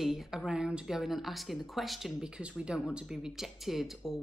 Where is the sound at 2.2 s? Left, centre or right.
Right.